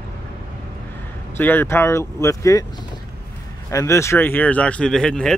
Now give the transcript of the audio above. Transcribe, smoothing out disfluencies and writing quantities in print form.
So you got your power lift gate, and this right here is actually the hidden hitch.